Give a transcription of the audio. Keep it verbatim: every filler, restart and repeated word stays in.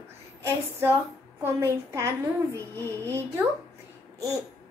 É só comentar no vídeo e.